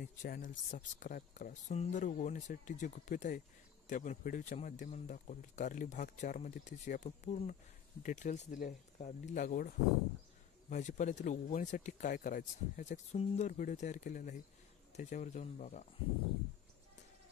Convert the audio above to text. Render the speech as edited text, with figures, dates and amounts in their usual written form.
Channel subscribe करा. सुंदर उगवण्यासाठी जे गुपित आहे ते आपण व्हिडिओच्या माध्यमातून दाखवले. कारली भाग 4मध्ये त्याची आपण पूर्ण डिटेल्स दिले आहेत. कारली लागवड भाजीपाल्यातील उगवण्यासाठी काय करायचं याचा एक सुंदर व्हिडिओ तयार केलेला आहे, त्याच्यावर जाऊन बघा.